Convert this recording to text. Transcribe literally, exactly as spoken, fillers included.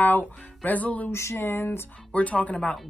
Resolutions. We're talking about